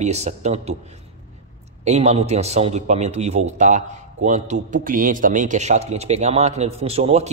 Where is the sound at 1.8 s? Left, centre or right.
Right.